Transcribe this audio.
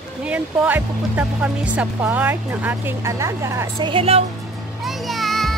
Ngayon po ay pupunta po kami sa park ng aking alaga. Say hello! Hello!